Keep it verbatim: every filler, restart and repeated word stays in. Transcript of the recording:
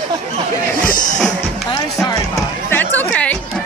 I'm sorry about it. That's okay.